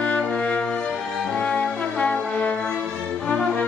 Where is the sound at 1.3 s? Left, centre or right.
Centre.